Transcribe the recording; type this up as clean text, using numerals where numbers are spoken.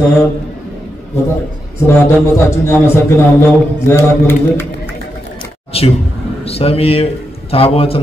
ስላዳመጣችሁኝ አመሰግናለሁ። እግዚአብሔር ያክብርልኝ። ሰሚ ታቦት።